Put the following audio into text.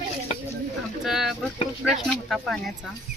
आमचा भरपूर प्रश्न होता पाण्याचा.